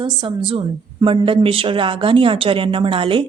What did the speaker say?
समजून मंडन मिश्र रागाने आचार्यांना म्हणाले.